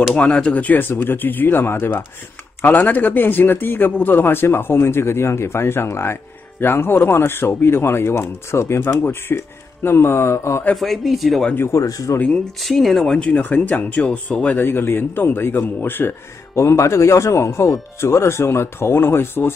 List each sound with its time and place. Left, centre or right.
0.1 s speech: centre; by 10.6 s left
10.7 s speech: centre
11.7 s speech: left
12.6 s speech: centre
13.3 s speech: left
16.5 s speech: left